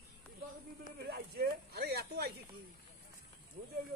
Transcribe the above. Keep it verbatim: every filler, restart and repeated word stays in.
আরে এত আইছে কি?